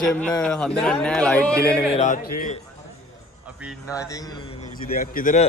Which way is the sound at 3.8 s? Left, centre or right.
Centre.